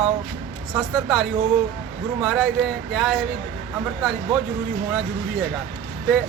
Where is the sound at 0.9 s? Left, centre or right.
Centre.